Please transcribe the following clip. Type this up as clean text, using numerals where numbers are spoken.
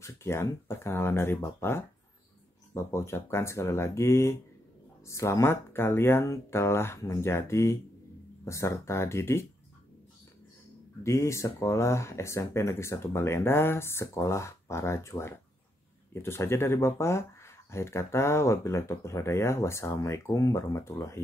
Sekian perkenalan dari Bapak. Bapak ucapkan sekali lagi, selamat kalian telah menjadi peserta didik di sekolah SMP Negeri 1 Baleendah, sekolah para juara. Itu saja dari Bapak. Akhir kata, wabillahi taufiq wal hidayah. Wassalamualaikum warahmatullahi.